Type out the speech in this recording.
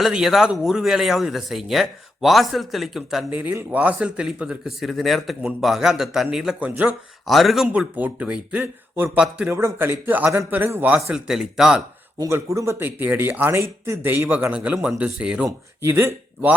அல்லது ஏதாவது ஒரு வேளையாவது இதை செய்யுங்க. வாசல் தெளிக்கும் தண்ணீரில் வாசல் தெளிப்பதற்கு சிறிது நேரத்துக்கு முன்பாக அந்த தண்ணீரில் கொஞ்சம் அருகம்புல் போட்டு வைத்து ஒரு 10 நிமிடம் கழித்து அதன் பிறகு வாசல் தெளித்தால் உங்கள் குடும்பத்தை தேடி அனைத்து தெய்வ கணங்களும் வந்து சேரும். இது.